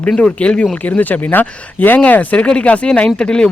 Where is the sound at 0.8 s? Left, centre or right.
Left.